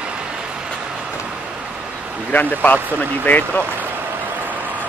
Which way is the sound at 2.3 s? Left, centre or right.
Left.